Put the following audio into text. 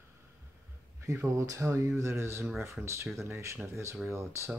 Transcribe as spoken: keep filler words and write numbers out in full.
People will tell you that it is in reference to the nation of Israel itself.